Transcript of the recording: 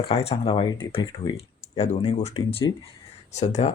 काय चांगला वाईट इफेक्ट होईल, या दोन्ही गोष्टींची सध्या.